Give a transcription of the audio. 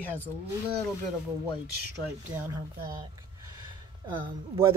Has a little bit of a white stripe down her back. Whether